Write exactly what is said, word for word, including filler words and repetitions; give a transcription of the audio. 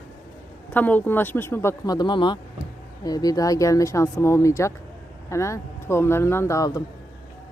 Tam olgunlaşmış mı bakmadım ama bir daha gelme şansım olmayacak. Hemen tohumlarından da aldım.